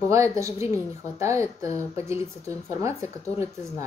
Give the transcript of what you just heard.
Бывает, даже времени не хватает поделиться той информацией, которую ты знаешь.